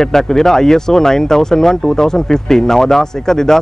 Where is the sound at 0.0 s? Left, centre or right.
Centre.